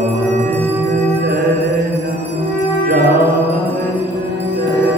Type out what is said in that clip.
Ramakrishna.